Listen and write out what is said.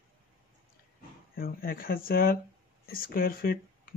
এবং 1000 square feet.